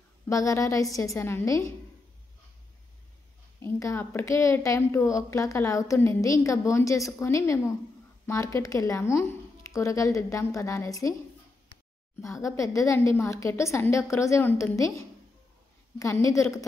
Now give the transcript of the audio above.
Bagara rice చేశానండి. ఇంకా అప్పటికే టైం 2 o'clock అలా అవుతుండింది. ఇంకా భోంచేసుకొని మేము మార్కెట్కి వెళ్ళాము, కూరగాయలు తెద్దాం కదా అనేసి. బాగా పెద్దదండి మార్కెట్, సండే ఒక్కరోజే ఉంటుంది. ఇంకా అన్నీ దొరుకుతాయి.